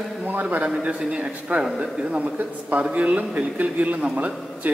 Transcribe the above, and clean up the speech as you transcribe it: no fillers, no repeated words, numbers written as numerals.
മൂന്നാല് പാരാമീറ്റേഴ്സ് ഇനി എക്സ്ട്രാ ഉണ്ട്. ഇത് നമുക്ക് സ്പർ ഗിയറിലും ഹെലിക്കൽ ഗിയറിലും നമ്മൾ